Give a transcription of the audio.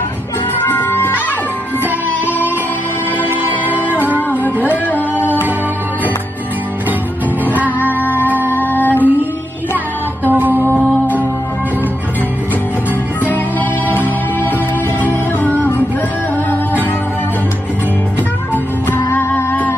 ありがとう。